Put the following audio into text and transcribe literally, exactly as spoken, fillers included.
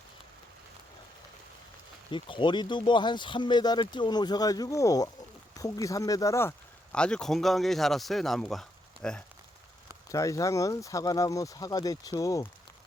이 거리도 뭐 한 삼 미터를 띄워 놓으셔가지고 폭이 삼 미터라 아주 건강하게 자랐어요, 나무가. 예. 자, 이상은 사과나무 사과대추.